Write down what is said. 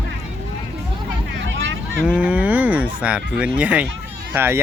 สาดผืนใหญ่ ผ้า